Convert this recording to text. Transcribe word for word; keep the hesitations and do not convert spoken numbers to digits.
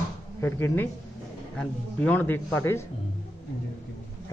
Head kidney, and beyond this part is.